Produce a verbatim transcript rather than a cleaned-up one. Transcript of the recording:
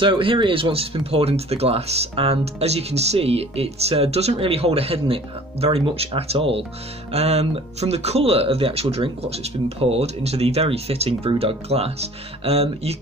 So here it is once it's been poured into the glass, and as you can see, it uh, doesn't really hold a head in it very much at all. Um, from the colour of the actual drink, once it's been poured into the very fitting BrewDog glass, um, you